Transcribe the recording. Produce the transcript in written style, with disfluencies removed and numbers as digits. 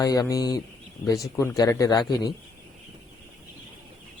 আমি বেশিক্ষণ ক্যারেটে রাখিনি।